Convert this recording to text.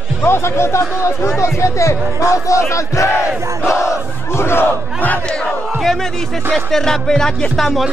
Vamos a contar todos juntos, gente. Vamos todos al 3, 2, 1, mate. ¿Qué me dices si este rapper aquí está molestando?